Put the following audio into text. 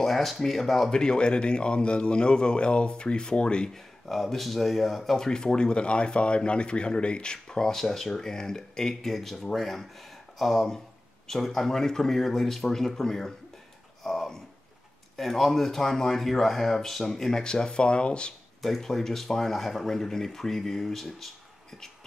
Ask me about video editing on the Lenovo L340. This is a L340 with an i5 9300H processor and 8 gigs of RAM. So I'm running Premiere, latest version of Premiere. And on the timeline here I have some MXF files. They play just fine. I haven't rendered any previews. It's